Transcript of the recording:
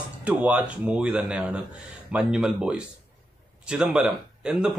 Must watch movie തന്നെയാണ് Manjummel boys. Chidambaram എന്ത്.